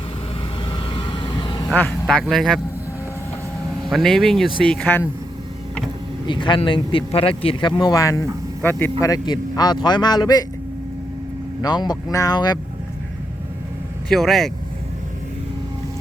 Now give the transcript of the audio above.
อ่ะ ตักเลยครับ วันนี้วิ่งอยู่ 4 คัน อีกคันหนึ่งติดภารกิจครับเมื่อวานก็ติดภารกิจอ้าวถอยมาเลยพี่ น้องบักนาวครับ เที่ยวแรก